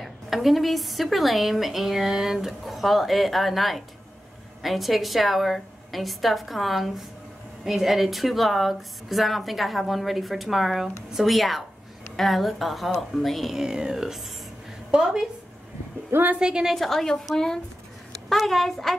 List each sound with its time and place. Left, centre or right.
0.0 s a woman's voice: centre
13.6 s speech: centre
14.9 s a woman's voice: centre
16.1 s a woman's voice: right
16.3 s speech: centre
16.7 s a woman's voice: centre